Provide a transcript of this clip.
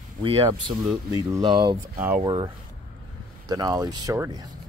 We absolutely love our Denali Shorty.